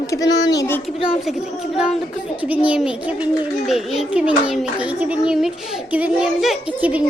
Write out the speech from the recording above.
2017, 2018, 2019, 2020, 2021, 2022, 2023, 2024, 2000.